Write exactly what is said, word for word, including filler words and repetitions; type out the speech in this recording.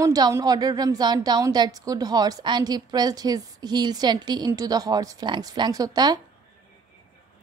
Down, ordered Ramzan, down, that's good horse, and he pressed his heels gently into the horse flanks. Flanks होता है।